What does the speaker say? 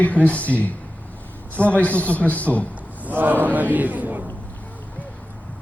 Христі! Слава Ісусу Христу! Слава навіки!